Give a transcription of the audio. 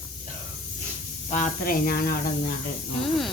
പാത്രേ ഞാൻ അവിടെ നിന്നാണ്ട്.